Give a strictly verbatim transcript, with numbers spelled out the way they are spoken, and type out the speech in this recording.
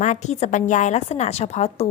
ารถที่จะบรรยายลักษณะเฉพาะตัว